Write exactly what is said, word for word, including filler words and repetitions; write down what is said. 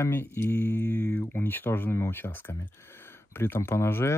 И уничтоженными участками. При тампонаже.